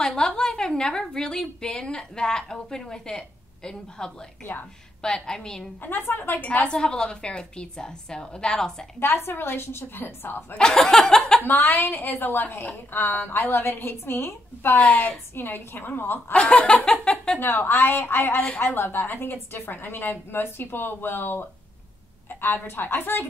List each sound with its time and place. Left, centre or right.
0.0 s a woman's voice: centre
5.8 s a woman's voice: left
6.7 s a woman's voice: left
9.0 s a woman's voice: left
10.7 s a woman's voice: centre
11.4 s a woman's voice: left
13.4 s a woman's voice: left
15.3 s a woman's voice: left
16.5 s a woman's voice: left
17.4 s a woman's voice: left
18.8 s a woman's voice: left